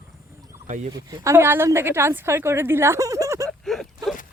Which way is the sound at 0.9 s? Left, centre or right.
Right.